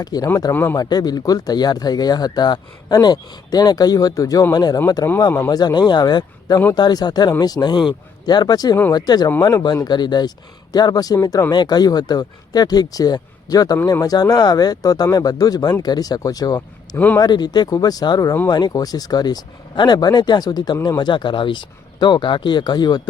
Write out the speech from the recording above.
કાકી રમત રમવા માટે બિલકુલ તૈયાર થઈ ગયા હતા અને તેણે કહ્યું હતું, જો મને રમત રમવામાં મજા નહીં આવે તો હું તારી સાથે રમીશ નહીં, ત્યાર પછી હું વચ્ચે જ રમવાનું બંધ કરી દઈશ. ત્યાર પછી મિત્રો, મેં કહ્યું હતું કે ઠીક છે, જો તમને મજા ન આવે તો તમે બધું જ બંધ કરી શકો છો. હું મારી રીતે ખૂબ જ સારું રમવાની કોશિશ કરીશ અને બને ત્યાં સુધી તમને મજા કરાવીશ. તો કાકીએ કહ્યું હતું.